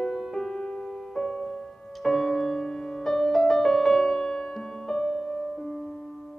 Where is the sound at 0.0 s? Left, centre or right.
Centre.